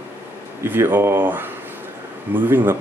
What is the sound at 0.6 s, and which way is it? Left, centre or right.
Speech, right.